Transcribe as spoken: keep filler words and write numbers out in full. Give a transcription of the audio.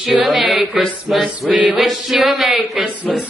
You a Merry Christmas. We wish you a Merry Christmas.